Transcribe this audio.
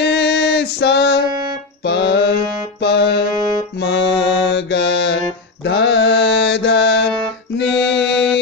सा प प म ग ध ध नि।